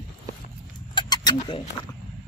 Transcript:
Okay.